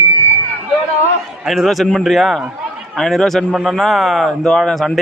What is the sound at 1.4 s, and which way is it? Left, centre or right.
Speech, centre.